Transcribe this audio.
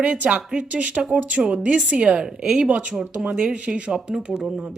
চাকরির চেষ্টা করছো, দিস ইয়ার, এই বছর তোমাদের সেই স্বপ্ন পূরণ হবে।